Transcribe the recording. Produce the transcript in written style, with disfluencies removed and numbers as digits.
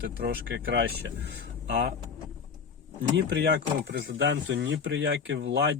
Трошки краще. А ні при якому президенту, ні при якій владі.